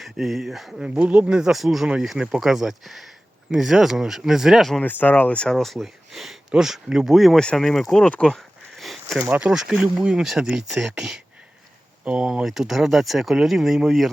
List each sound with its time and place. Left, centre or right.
0.0 s speech: centre
0.9 s speech: centre
4.8 s speech: left
5.5 s speech: centre
8.2 s a sound: centre
9.2 s speech: right
9.5 s speech: centre